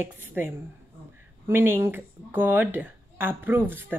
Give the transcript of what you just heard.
Them, meaning God approves them.